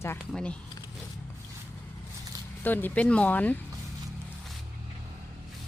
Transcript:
จ้ะมื้อนี้ ต้นที่เป็นหมอน